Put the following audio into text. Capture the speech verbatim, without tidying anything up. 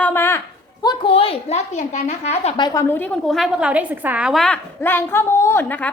เรามาพูดคุยแลกเปลี่ยนกันนะคะ จากใบความรู้ที่คุณครูให้พวกเราได้ศึกษาว่าแหล่งข้อมูลนะคะ